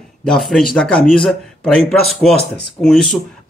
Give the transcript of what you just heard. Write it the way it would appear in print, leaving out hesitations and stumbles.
Da frente da camisa para ir para as costas. Com isso,